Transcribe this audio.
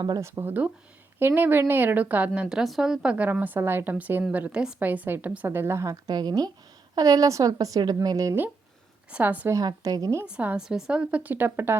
ಬಳಸಬಹುದು. ಎಣ್ಣೆ ಬೆಣ್ಣೆ ಎರಡು ಕಾದ ನಂತರ ಸ್ವಲ್ಪ ಗರಂ ಮಸಾಲ ಐಟಮ್ಸ್ ಏನು ಬರುತ್ತೆ, ಸ್ಪೈಸ್ ಐಟಮ್ಸ್ ಅದೆಲ್ಲ ಹಾಕ್ತಾಯಿದ್ದೀನಿ. ಅದೆಲ್ಲ ಸ್ವಲ್ಪ ಸಿಡಿದ ಮೇಲೆ ಇಲ್ಲಿ ಸಾಸಿವೆ ಹಾಕ್ತಾಯಿದ್ದೀನಿ. ಸಾಸಿವೆ ಸ್ವಲ್ಪ ಚಿಟಪಟ.